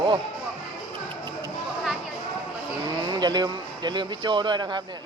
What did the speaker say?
บวกค่าเที่ยวอีก10% อย่าลืมพี่โจด้วยนะครับเนี่ย